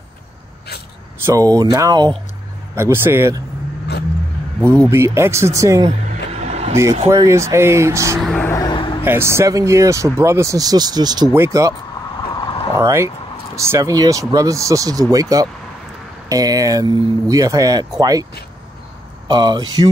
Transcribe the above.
So now, like we said, we will be exiting the Aquarius age. Has 7 years for brothers and sisters to wake up. All right. 7 years for brothers and sisters to wake up. And we have had quite a huge